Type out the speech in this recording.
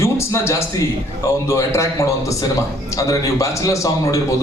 Youths ನ ಜಾಸ್ತಿ ಒಂದು ಅಟ್ರಾಕ್ಟ್ ಮಾಡುವಂತ ಸಿನಿಮಾ. ಅಂದ್ರೆ ನೀವು ಬ್ಯಾಚುಲರ್ ಸಾಂಗ್ ನೋಡಿರ್ಬೋದು.